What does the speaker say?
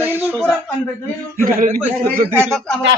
ইলমুল কোরআন।